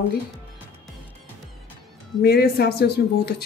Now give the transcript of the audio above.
मेरे हिसाब से उसमें बहुत अच्छे।